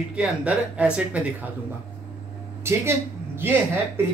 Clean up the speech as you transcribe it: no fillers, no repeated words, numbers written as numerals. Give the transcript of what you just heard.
के अंदर एसेट में दिखा दूंगा। ठीक है, ये है।